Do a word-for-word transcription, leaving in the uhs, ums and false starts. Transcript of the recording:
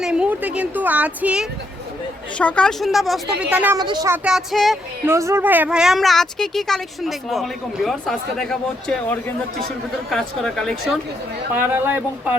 এই মুহূর্তে কিন্তু আছি সকাল সন্ধ্যা বস্ত্রবিতানে, আমাদের সাথে আছে নজরুল ভাইয়া। ভাইয়া, আমরা আজকে কি কালেকশন দেখবো? আসসালামু আলাইকুম ভিউয়ার্স, আজকে দেখাবো হচ্ছে অর্গানজা টিস্যুর ভিতর কাজ করা কালেকশন, পাড়ালা এবং পাড়।